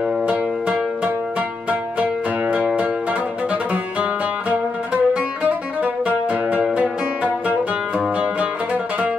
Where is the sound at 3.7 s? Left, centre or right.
Right.